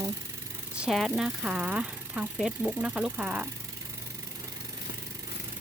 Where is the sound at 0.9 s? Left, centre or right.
Centre.